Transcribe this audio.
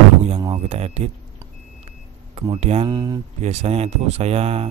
burung yang mau kita edit. Kemudian biasanya itu saya